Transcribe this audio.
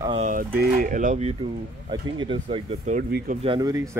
They allow you to, I think it is like the third week of January,